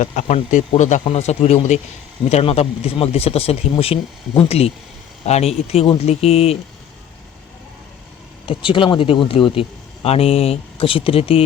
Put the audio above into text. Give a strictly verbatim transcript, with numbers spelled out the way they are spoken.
आपण ते पुढं दाखवणार आहोत व्हिडिओमध्ये. मित्रांनो, आता दिस मला दिसत असेल, ही मशीन गुंतली आणि इतकी गुंतली की त्या चिखलामध्ये ती गुंतली होती आणि कशी तरी ती.